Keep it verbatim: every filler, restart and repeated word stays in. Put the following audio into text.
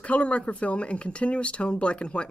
Color microfilm and continuous tone black and white.